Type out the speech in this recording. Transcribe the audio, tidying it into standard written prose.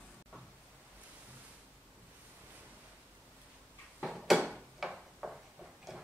(no speech)